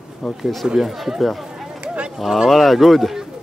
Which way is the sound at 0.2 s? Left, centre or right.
Centre.